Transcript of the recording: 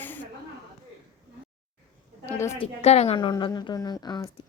ഇത് സ്റ്റിക്കർ എങ്ങാണ്ട് ഉണ്ടെന്ന് തോന്നുന്നു. ആ.